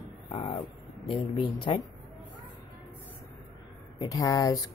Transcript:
They will be inside. It has